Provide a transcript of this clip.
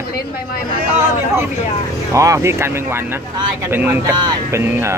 เล่นใบไม้มา อ๋อที่กันแมงวันนะ ใช่กัน เป็น แมงวันได้ เป็น